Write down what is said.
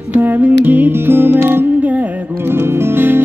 밤은 깊어만 가고.